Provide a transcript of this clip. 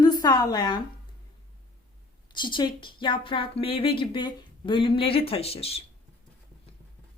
Sağlayan çiçek, yaprak, meyve gibi bölümleri taşır.